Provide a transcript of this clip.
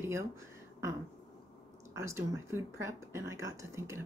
Video. I was doing my food prep and I got to thinking.